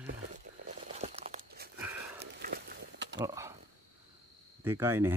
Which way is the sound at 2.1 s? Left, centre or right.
Right.